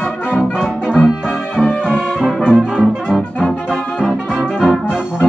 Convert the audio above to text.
(no speech)